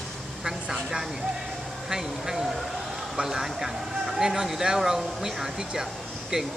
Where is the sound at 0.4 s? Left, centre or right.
Centre.